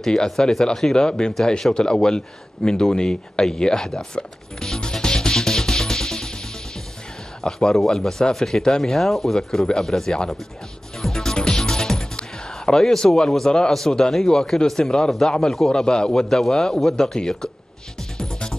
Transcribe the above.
الثالثة الأخيرة بانتهاء الشوط الأول من دون أي أهداف. أخبار المساء في ختامها أذكر بأبرز عناوينها. رئيس الوزراء السوداني يؤكد استمرار دعم الكهرباء والدواء والدقيق.